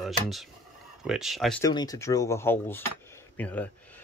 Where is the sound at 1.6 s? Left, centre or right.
Centre.